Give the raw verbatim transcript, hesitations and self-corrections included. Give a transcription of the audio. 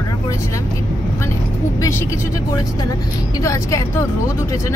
Order করেছিলাম, মানে খুব বেশি কিছু যে করেছি তা না, কিন্তু আজকে এত রোদ উঠেছে না।